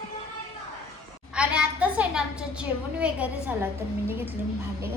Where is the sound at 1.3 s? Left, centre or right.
Centre.